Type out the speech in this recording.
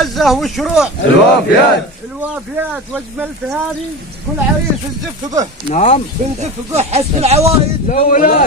العزة والشروع الوافيات. الوافيات وأجمل تهاني كل عريس نزف به. نعم. بنزف به حسب العوايد. الأولى.